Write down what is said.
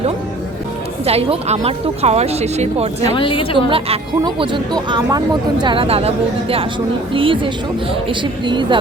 যাই হোক, আমার তো খাওয়ার শেষের পর্যায়ে। তোমরা এখনও পর্যন্ত আমার মতন যারা দাদা বৌদিতে আসোনি, প্লিজ এসো, এসে প্লিজ।